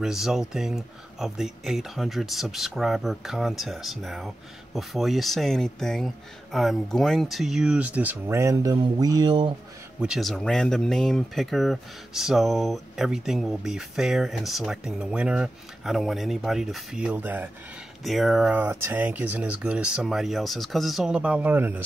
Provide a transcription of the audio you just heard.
Resulting of the 800 subscriber contest. Now, before you say anything, I'm going to use this random wheel, which is a random name picker, so everything will be fair in selecting the winner. I don't want anybody to feel that their tank isn't as good as somebody else's, because it's all about learning.